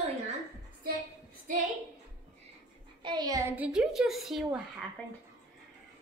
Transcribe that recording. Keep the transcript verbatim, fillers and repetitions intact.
Going on? Stay, stay. Hey, uh, did you just see what happened?